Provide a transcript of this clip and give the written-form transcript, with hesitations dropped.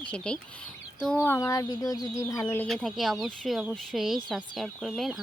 সেটাই। তো আমার ভিডিও যদি ভালো লেগে থাকে অবশ্যই অবশ্যই সাবস্ক্রাইব করবেন।